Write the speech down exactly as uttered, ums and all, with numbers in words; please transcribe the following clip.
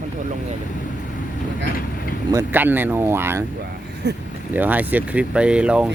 Control ลงเลย เหมือนกันแน่นอน เดี๋ยวให้เสียคริสไปลอง.